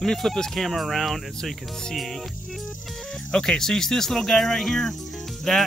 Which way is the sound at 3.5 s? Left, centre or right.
Centre.